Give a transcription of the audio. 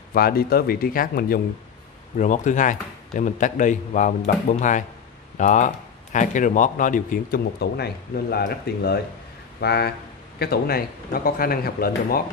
Và đi tới vị trí khác mình dùng remote thứ hai để mình tắt đi và mình bật bơm 2. Đó, hai cái remote nó điều khiển chung một tủ này nên là rất tiện lợi. Và cái tủ này nó có khả năng học lệnh remote.